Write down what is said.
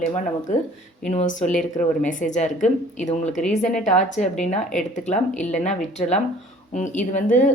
மூலயமா நமக்கு யூனிவர்ஸ் சொல்லியிருக்கிற ஒரு மெசேஜாக இருக்குது. இது உங்களுக்கு ரீசனேட் ஆச்சு அப்படின்னா எடுத்துக்கலாம், இல்லைன்னா விட்டுறலாம். இது வந்து.